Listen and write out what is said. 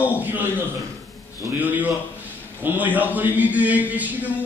お嫌いなさる。それよりはこの百里見で景色でも。